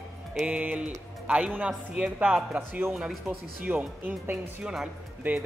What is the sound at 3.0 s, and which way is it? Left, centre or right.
Speech, centre.